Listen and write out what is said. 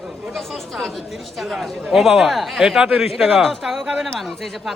O baba, eta 30 taka. 10 টাকাও খাবে না মানুষ, এই যে।